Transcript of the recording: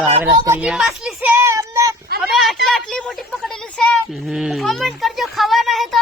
બહુ બધી આવેલા છે અહીંયા. માછલી છે. અમને અમે આટલી આટલી મોટી પકડેલી છે. કોમેન્ટ કરજો ખાવાના હે તો.